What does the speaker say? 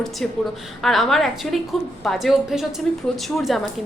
করছে পুরো। আর আমার অ্যাকচুয়ালি খুব বাজে অভ্যেস হচ্ছে, আমি প্রচুর জামা কিনি।